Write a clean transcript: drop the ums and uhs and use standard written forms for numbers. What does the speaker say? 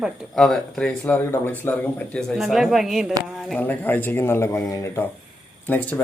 പറ്റും. അതെ, 3XL XXL പറ്റിയ സൈസ്. നല്ല ഭംഗിയുണ്ട് കാണാൻ. നല്ല കാഴ്ചയ്ക്ക് നല്ല ഭംഗിയുണ്ട് കേട്ടോ. നെക്സ്റ്റ്.